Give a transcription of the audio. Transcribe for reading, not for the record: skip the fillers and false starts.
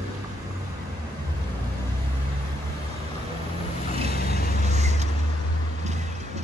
(no speech)